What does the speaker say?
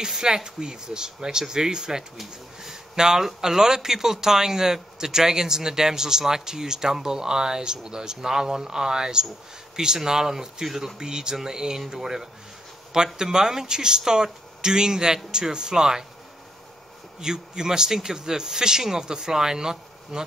Flat weave, this makes a very flat weave. Now, a lot of people tying the dragons and the damsels like to use dumbbell eyes or those nylon eyes or piece of nylon with two little beads on the end or whatever. But the moment you start doing that to a fly, you must think of the fishing of the fly, not